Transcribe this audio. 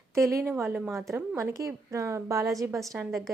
తెలియని వాళ్ళు మాత్రం మనకి బాలాజీ బస్ స్టాండ్ దగ్గర.